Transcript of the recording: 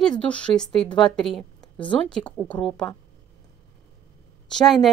Перец душистый 2-3, зонтик укропа. Чайная.